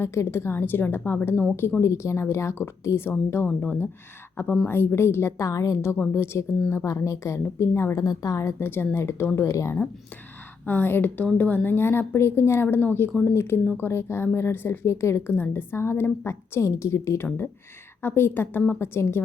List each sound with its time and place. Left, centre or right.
0.0 s a woman's voice: left
1.8 s speech: left
3.4 s a woman's voice: left
5.5 s a woman's voice: left
6.1 s speech: left
7.9 s a woman's voice: left
8.5 s speech: left
10.7 s a woman's voice: left
12.6 s a woman's voice: left
15.4 s a woman's voice: left